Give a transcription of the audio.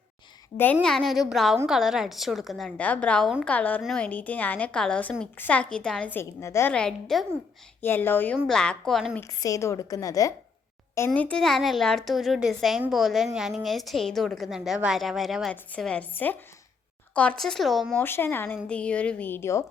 Then ഞാനൊരു brown colour അടിച്ചു കൊടുക്കുന്നുണ്ട്. ബ്രൗൺ കളറിന് വേണ്ടിയിട്ട് ഞാൻ കളേഴ്സ് മിക്സ് ആക്കിയിട്ടാണ് ചെയ്യുന്നത്. റെഡും യെല്ലോയും ബ്ലാക്കും ആണ് മിക്സ് ചെയ്ത് കൊടുക്കുന്നത്. എന്നിട്ട് ഞാൻ എല്ലായിടത്തും ഒരു ഡിസൈൻ പോലെ ഞാനിങ്ങനെ ചെയ്ത് കൊടുക്കുന്നുണ്ട്, വര വര വരച്ച് വരച്ച്. കുറച്ച് സ്ലോ മോഷനാണ് എന്റെ ഈ ഒരു വീഡിയോ.